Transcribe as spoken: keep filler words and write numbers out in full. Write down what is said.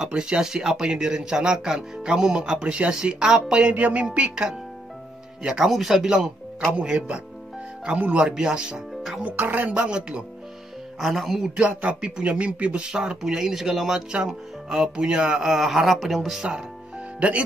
Mengapresiasi apa yang direncanakan, kamu mengapresiasi apa yang dia mimpikan. Ya, kamu bisa bilang, kamu hebat, kamu luar biasa, kamu keren banget loh. Anak muda tapi punya mimpi besar, punya ini segala macam, uh, punya uh, harapan yang besar. Dan itu